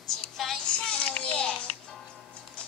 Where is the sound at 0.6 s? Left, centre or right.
Left.